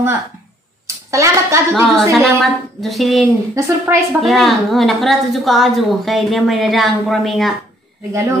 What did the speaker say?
Nga. Salamat ka Ate Jocelyn. Salamat Jocelyn. Na-surprise ba kami? Yang, oh, nakarato jud ka adyo kay di may nadaang kurami nga regalo.